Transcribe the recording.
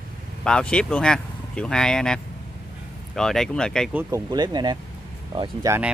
Bao ship luôn ha, 1,2 triệu anh em. Rồi đây cũng là cây cuối cùng của clip nha anh em. Rồi xin chào anh em.